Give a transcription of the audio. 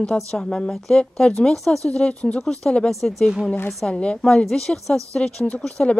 Mümtaz Şahməmmədli, tərcümə ixtisası üzrə 3-cü kurs tələbəsi Ceyhuni Həsənli, müalicə işi ixtisası üzrə 2-ci kurs tələbəsi.